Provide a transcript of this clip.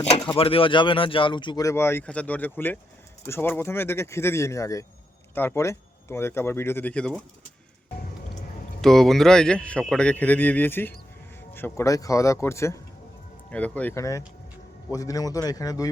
খাবার দেওয়া যাবে না জাল উঁচু করে বা এই খাঁচার দরজা খুলে। তো সবার প্রথমে এদেরকে খেতে দিয়ে নিই আগে, তারপরে তোমাদেরকে আবার ভিডিওতে দেখিয়ে দেবো। তো বন্ধুরা এই যে সব কটাকে খেতে দিয়ে দিয়েছি, সব কটাই খাওয়া দাওয়া করছে। এই দেখো এখানে প্রতিদিনের মতন এখানে দুই।